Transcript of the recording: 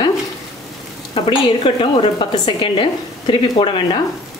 அப்படியே இருக்கட்டும் ஒரு 10 செகண்டு, திருப்பி போட வேண்டாம்.